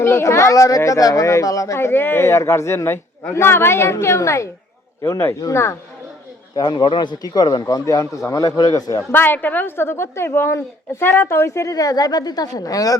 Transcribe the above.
বালা রেখে যাবো না, বালা রেখে। এই আর গার্জিয়ান নাই? না ভাই, আর কেউ নাই। কেউ নাই? না। এখন ঘটনা হচ্ছে কি করবেন? কোন দিয়ে এখন তো ঝামেলায় পড়ে গেছে। ভাই একটা ব্যবস্থা তো করতে হইব, এখন সেরা তো ওই শরীরে যাইবার দিতাছে না।